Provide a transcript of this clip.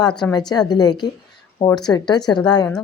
പാത്രം വെച്ച് അതിലേക്ക് ഓട്സ് ഇട്ട് ചെറുതായി ഒന്ന്.